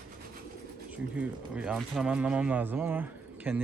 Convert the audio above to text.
Çünkü bir antrenmanlamam lazım ama kendi.